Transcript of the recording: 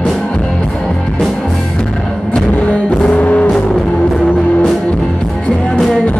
Green and gold, coming.